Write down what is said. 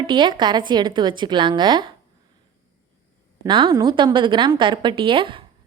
கரைச்சி எடுத்து வச்சுக்கலாங்க. நான் 150 கிராம் கருப்பட்டியை